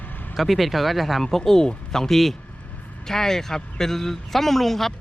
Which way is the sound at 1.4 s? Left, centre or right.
Centre.